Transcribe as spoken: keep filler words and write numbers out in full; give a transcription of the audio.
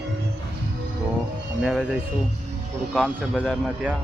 તો અમે હવે જઈશું, થોડું કામ છે બજારમાં ત્યાં.